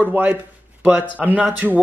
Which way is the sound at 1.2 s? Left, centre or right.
Centre.